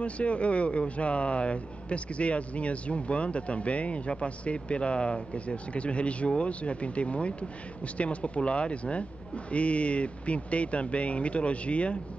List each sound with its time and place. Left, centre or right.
0.0 s speech: left